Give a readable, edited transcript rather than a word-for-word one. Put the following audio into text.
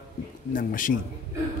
ng machine.